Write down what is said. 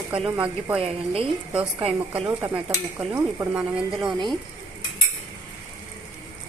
ముక్కలు మగ్గిపోయాయండి, దోసకాయ ముక్కలు, టమాటో ముక్కలు. ఇప్పుడు మనం ఇందులోనే